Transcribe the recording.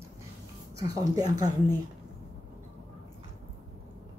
Kakaunti ang karne.